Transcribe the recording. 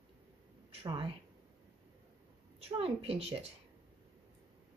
Try and pinch it.